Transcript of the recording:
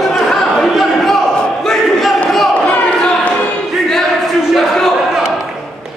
You gotta go. You gotta go. Let's go.